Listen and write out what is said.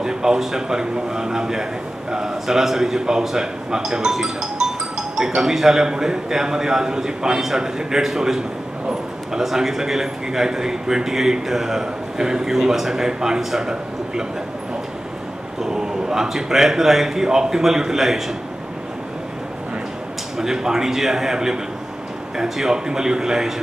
जे पाऊसचा परिणाम जे आहे, सरासरी जे पाऊस आहे मागच्या वर्षीचा, ते कमी झाल्यामुळे त्यामध्ये आज रोजी पाणी साठाचे डेड स्टोरेजमध्ये मला सांगितलं गेलं की काहीतरी 28 mm क्यूब असा काही पाणी साठा उपलब्ध आहे. तो आमची प्रयत्न राहील की ऑप्टिमल युटिलायझेशन, म्हणजे पाणी जे आहे अवेलेबल त्यांची ऑप्टिमल युटिलायझेशन.